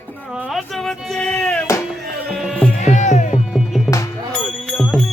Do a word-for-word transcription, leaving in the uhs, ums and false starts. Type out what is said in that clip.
நான் ஆசை வச்சேன் உன் மேல.